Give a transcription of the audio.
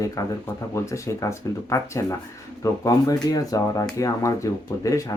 কাজের কথা বলছে সেই কাজ কিন্তু পাচ্ছেন না। তো কম্বোডিয়া যাওয়ার আগে আমার যে উপদেশ,